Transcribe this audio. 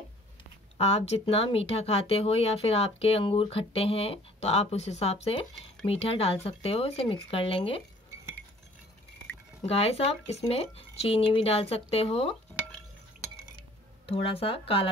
आप जितना मीठा खाते हो या फिर आपके अंगूर खट्टे हैं तो आप उस हिसाब से मीठा डाल सकते हो। इसे मिक्स कर लेंगे। गाइस, आप इसमें चीनी भी डाल सकते हो। थोड़ा सा काला।